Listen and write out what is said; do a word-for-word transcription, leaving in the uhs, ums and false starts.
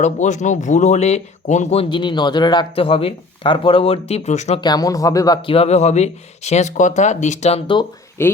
প্রশ্ন ভুল হলে কোন কোন জিনিস নজরে রাখতে হবে, তার পরবর্তী প্রশ্ন কেমন হবে বা কীভাবে হবে, শেষ কথা, দৃষ্টান্ত, এই।